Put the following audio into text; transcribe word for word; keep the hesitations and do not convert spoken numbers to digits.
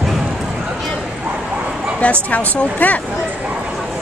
Best household pet.